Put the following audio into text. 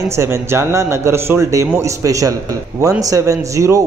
7 Jalna Nagarsol DEMU special 170.